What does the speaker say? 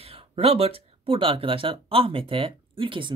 Robert burada arkadaşlar Ahmet'e ülkesinde